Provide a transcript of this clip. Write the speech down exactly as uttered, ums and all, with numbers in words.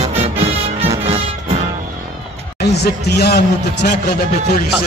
Isaac Dion with the tackle, number thirty-six.